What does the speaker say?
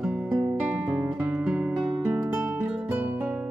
(no speech)